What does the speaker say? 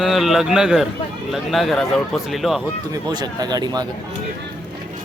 लग्नघराजवळ पोचलेलो आहोत. तुम्ही पाहू शकता गाडी मागं.